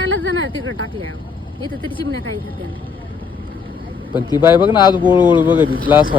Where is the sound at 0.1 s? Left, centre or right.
Right.